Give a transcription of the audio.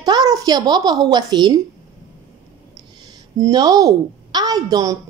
تعرف يا بابا هو فين؟ No, I don't.